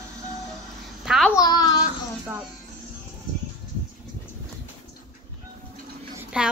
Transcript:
Power! Oh, stop.